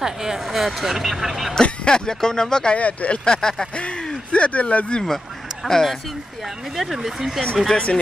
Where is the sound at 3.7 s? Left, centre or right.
Left.